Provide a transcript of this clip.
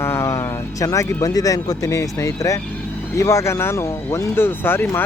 ಚೆನ್ನಾಗಿ ಬಂದಿದೆ ಅನ್ಕೋತೀನಿ ಸ್ನೇಹಿತರೆ. ಇವಾಗ ನಾನು ಒಂದು ಸಾರಿ.